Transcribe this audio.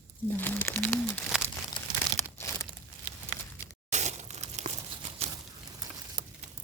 ดอกนี้จ้า